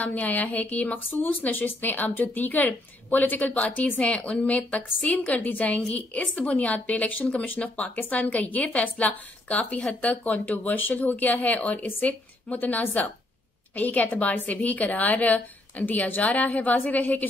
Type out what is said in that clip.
सामने आया है कि ये मखसूस नशिस्तें अब जो दीगर पॉलिटिकल पार्टीज हैं उनमें तकसीम कर दी जाएंगी। इस बुनियाद पे election commission of Pakistan का ये फैसला काफी हद तक कंट्रोवर्शियल हो गया है और इसे मुतनाज़ा एक एतबार से भी करार दिया जा रहा है। वाज़ेह रहे कि।